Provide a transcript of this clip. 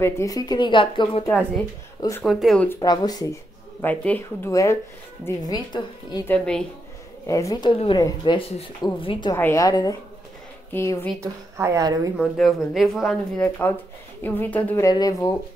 Fique ligado que eu vou trazer os conteúdos para vocês. Vai ter o duelo de Vitor e também Vitor Duré versus o Vitor Rayara, né? Que o Vitor Rayara, o irmão do Elvan, levou lá no Vila Country e o Vitor Duré levou.